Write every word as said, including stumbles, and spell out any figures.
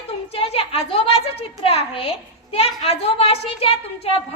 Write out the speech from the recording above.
तुमच्या जे आजोबाचं चित्र आहे, त्या आजोबाशी ज्या तुमच्या.